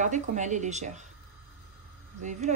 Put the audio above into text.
Regardez comme elle est légère. Vous avez vu la